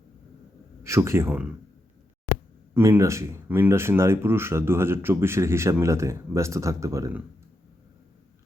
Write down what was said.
সুখী হন। মীন রাশি। মীন রাশির নারী পুরুষরা 2024-এর হিসাব মিলাতে ব্যস্ত থাকতে পারেন।